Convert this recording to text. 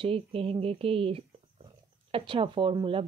कहेंगे कि ये अच्छा फार्मूला।